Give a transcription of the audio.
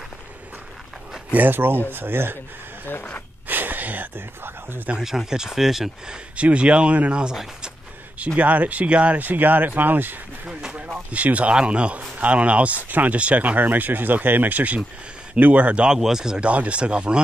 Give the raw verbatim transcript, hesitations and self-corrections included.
Yeah, it's rolling. So yeah. Yeah, dude, fuck, I was just down here trying to catch a fish, and she was yelling, and I was like, she got it, she got it, she got it. Finally, she, she was like, I don't know. I don't know. I was trying to just check on her, make sure she's okay, make sure she knew where her dog was, because her dog just took off running.